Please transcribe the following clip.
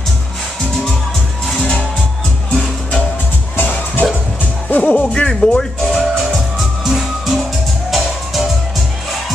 Oh, get him, boy.